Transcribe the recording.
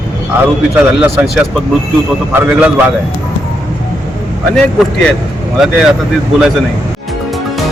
आरोपीचा झालेला संशयास्पद मृत्यू तो तर फार वेगळाच भाग आहे. अनेक गोष्टी आहेत, मला ते आता ते बोलायचं नाही.